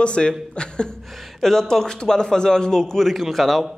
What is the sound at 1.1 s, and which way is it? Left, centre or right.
Speech, centre.